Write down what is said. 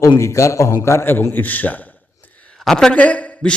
অঙ্গীকার, অহংকার এবং ঈর্ষা। আপনাকে।